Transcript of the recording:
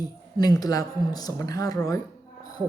1 ตุลาคม 2500